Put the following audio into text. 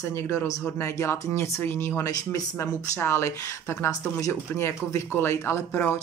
Se někdo rozhodne dělat něco jiného, než my jsme mu přáli, tak nás to může úplně jako vykolejit, ale proč?